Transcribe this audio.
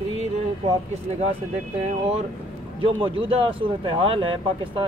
तकरीर को आप किस निगाह से देखते हैं और जो मौजूदा सूरत हाल है पाकिस्तान।